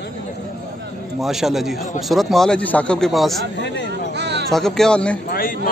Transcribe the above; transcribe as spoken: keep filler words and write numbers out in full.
माशाल्लाह जी, खूबसूरत माल है जी साकिब के पास। साकिब, क्या हाल ने?